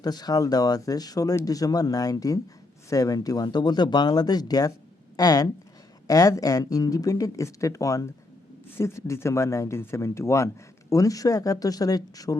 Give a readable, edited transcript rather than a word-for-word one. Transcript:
একটা সাল দেওয়া আছে, 16ই ডিসেম্বর 1971। তো বলতে Bangladesh dash as an independent state on 6 December 1971। 1971 সালের